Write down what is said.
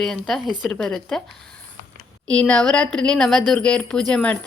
ಅಂತ ಹೆಸರು ಬರುತ್ತೆ. ಈ ನವರಾತ್ರಿಲಿ ನವದುರ್ಗೆಯರ ಪೂಜೆ ಮಾಡ್ತಾರೆ.